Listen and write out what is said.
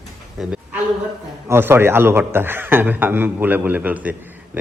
আলু ভর্তা। ও সরি, আলু ভর্তা, আমি ভুলে ভুলে ফেলছি।